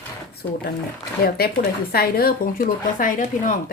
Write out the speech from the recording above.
สูตรอันแล้วแต่ผู้ใดสิใส่เด้อผงชูรสบ่ใส่เด้อพี่น้อง